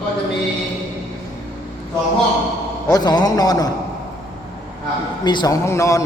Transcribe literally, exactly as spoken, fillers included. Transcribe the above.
ก็จะมีสองห้อง โอ้สองห้องนอนเหรอ ครับ มีสองห้องนอน